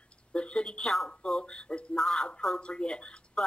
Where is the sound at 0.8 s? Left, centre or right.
Centre.